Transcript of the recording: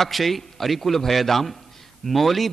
અરિકુલ ભયદામ Mauli.